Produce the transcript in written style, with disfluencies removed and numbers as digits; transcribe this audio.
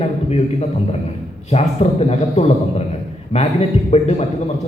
ഉപയോഗിക്കുന്ന തന്ത്രങ്ങൾ, ശാസ്ത്രത്തിനകത്തുള്ള തന്ത്രങ്ങൾ, മാഗ്നറ്റിക് ബെഡ് മറ്റത് മറിച്ച്.